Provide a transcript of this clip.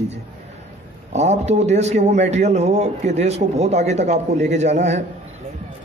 आप तो देश के वो मटेरियल हो कि देश को बहुत आगे तक आपको लेके जाना है।